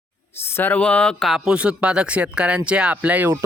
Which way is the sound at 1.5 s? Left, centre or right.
Right.